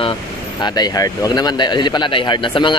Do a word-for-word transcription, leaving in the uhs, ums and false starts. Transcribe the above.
uh, die hard. Wag naman, die, hindi pala die hard na sa mga